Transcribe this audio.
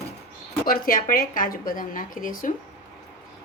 ઉપરથી આપણે કાજુ બદામ નાખી દઈશું.